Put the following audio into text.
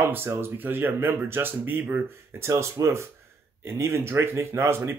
Album sales, because you gotta remember Justin Bieber and Taylor Swift and even Drake and Nicki Minaj, when they